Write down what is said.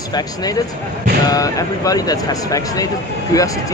Vaccinated. Everybody that has vaccinated, curiosity.